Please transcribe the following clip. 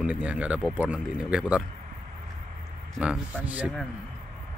Unitnya nggak ada popor nanti ini. Oke, putar. Nah, sip.